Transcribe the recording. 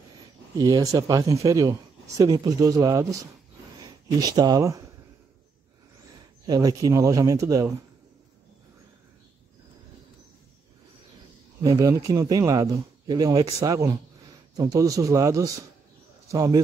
E essa é a parte inferior. Você limpa os dois lados e instala ela aqui no alojamento dela. Lembrando que não tem lado, ele é um hexágono, então todos os lados são a mesma.